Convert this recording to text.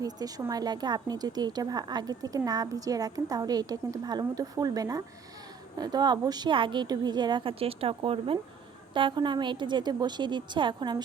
ভিজতে সময় লাগে। আপনি যদি এটা আগে থেকে না ভিজিয়ে রাখেন তাহলে এটা কিন্তু ভালো মতো ফুলবে না। তো অবশ্যই আগে একটু ভিজিয়ে রাখার চেষ্টা করবেন। তো এখন আমি এটা যেহেতু বসিয়ে দিচ্ছি, এখন আমি।